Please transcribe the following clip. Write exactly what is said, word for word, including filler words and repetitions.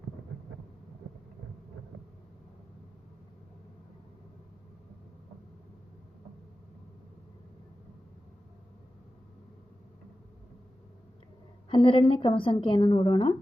ಹನ್ನೆರಡನೇ ಕ್ರಮ ಸಂಖ್ಯೆಯನ್ನು ನೋಡೋಣ.